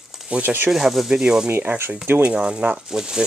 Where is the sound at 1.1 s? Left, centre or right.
Centre.